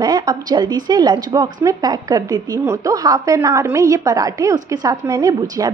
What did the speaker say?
मैं अब जल्दी से लंच बॉक्स में पैक कर देती हूँ। तो half an hour में ये पराठे, उसके साथ मैंने भुजिया।